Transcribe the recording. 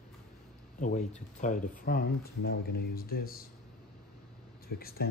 A way to tie the front. Now we're going to use this to extend.